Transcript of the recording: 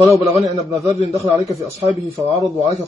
قال وبلغني أن ابن ذر دخل عليك في أصحابه فعرضوا عليك.